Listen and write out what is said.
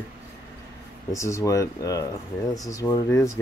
This is what, yeah, this is what it is,